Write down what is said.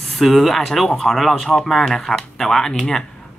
ซื้ออายแชโดว์ของเขาแล้วเราชอบมากนะครับ แต่ว่าอันนี้เนี่ย